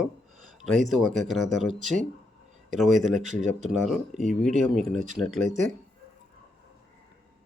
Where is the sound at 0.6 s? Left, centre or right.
Centre.